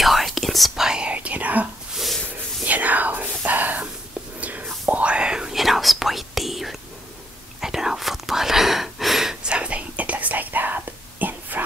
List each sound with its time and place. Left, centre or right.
0.0 s whispering: centre
0.8 s whispering: centre
1.1 s whispering: right
5.6 s whispering: centre; by 11.6 s right